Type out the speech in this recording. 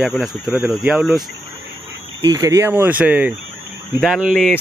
Con las esculturas de los diablos. Y queríamos darle